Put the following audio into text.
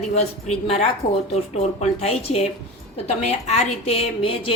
દિવસ ફ્રીજમાં રાખો તો સ્ટોર પણ થાય છે. તો તમે આ રીતે મેં જે